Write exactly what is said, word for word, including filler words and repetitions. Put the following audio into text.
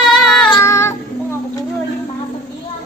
Aku nggak keburu lagi.